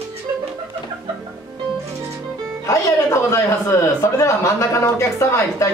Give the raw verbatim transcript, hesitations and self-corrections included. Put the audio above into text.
はい、ありがとうございます。それでは真ん中のお客様行きたい。